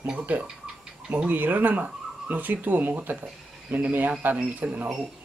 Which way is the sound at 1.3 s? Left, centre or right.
Right.